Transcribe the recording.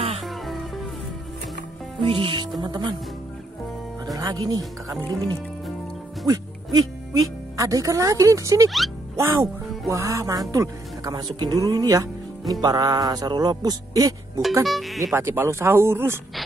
Widih, teman-teman. Ada lagi nih, kakak minum ini. Wih, wih, wih, ada ikan lagi nih di sini. Wow, wah, mantul. Kakak masukin dulu ini ya. Ini Parasaurolophus. Bukan. Ini Pachycephalosaurus.